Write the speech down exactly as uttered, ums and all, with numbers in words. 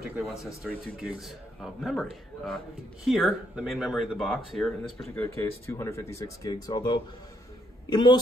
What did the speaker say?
Particular one says thirty-two gigs of memory. Uh, here, the main memory of the box here, in this particular case, two hundred fifty-six gigs, although in most